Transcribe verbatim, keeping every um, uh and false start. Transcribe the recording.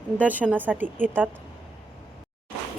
दर्शनासाठी येतात.